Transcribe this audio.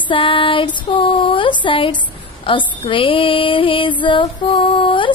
Sides, four sides. A square has a four.